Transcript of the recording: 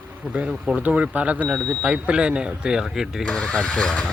കൂട്ടുകാർ, കുളത്തുമൊഴി പാലത്തിനടുത്ത് pipe line ഒത്തിരി ഇറക്കിയിട്ടിരിക്കുന്ന ഒരു കാഴ്ച കാണാം.